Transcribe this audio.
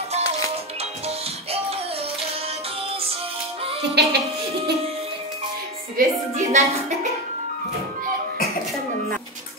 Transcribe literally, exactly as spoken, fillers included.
Sire sidi na.